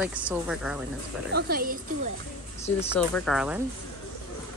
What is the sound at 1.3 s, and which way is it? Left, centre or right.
Speech, right.